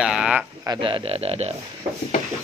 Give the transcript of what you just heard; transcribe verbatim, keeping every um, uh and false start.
Ada, ada, ada, ada.